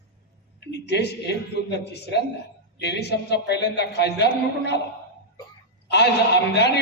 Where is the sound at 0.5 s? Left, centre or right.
Left.